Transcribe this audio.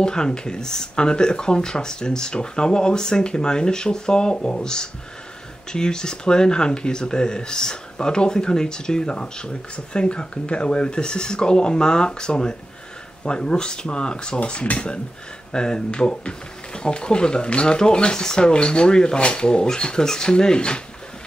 Hankies and a bit of contrasting stuff. Now what I was thinking, my initial thought was to use this plain hanky as a base, but I don't think I need to do that actually, because I think I can get away with this. This has got a lot of marks on it, like rust marks or something, but I'll cover them, and I don't necessarily worry about those because to me